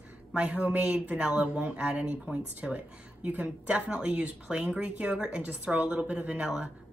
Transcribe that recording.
My homemade vanilla won't add any points to it. You can definitely use plain Greek yogurt and just throw a little bit of vanilla.